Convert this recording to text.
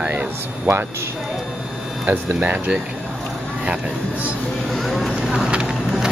Guys, watch as the magic happens.